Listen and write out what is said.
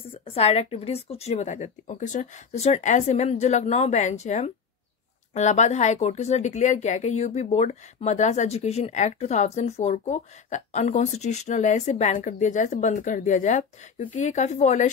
Side activities कुछ नहीं बताई जाती। ओके स्टूडेंट, तो स्टूडेंट ऐसे में जो लखनऊ बेंच है इलाहाबाद हाई कोर्ट की, उसने डिक्लेयर किया है कि UP board Madrasa education act 2004 को अनकॉन्स्टिट्यूशनल है, इसे बैन कर दिया जाए, इसे बंद कर दिया जाए, क्योंकि ये काफ़ी।